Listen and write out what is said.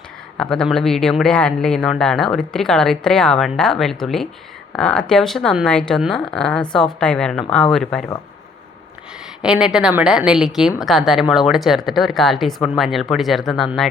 അപ്പോൾ നമ്മൾ വീഡിയോയും കൂടി ഹാൻഡിൽ ചെയ്യുന്നതുകൊണ്ടാണ് ഒരിത്തിരി കളർ ഇത്രയും ആവണ്ട. വെളുത്തുള്ളി അത്യാവശ്യം നന്നായിട്ടൊന്ന് സോഫ്റ്റായി വരണം ആ ഒരു പരുവം. എന്നിട്ട് നമ്മുടെ നെല്ലിക്കയും കാന്താരി മുളക് കൂടെ ചേർത്തിട്ട് ഒരു 1/4 ടീസ്പൂൺ മഞ്ഞൾപ്പൊടി ചേർത്ത് നന്നായിട്ട്.